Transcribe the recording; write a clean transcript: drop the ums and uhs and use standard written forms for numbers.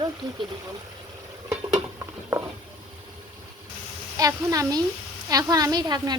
ঢেকে দিব। এখন আমি ঢাকনা।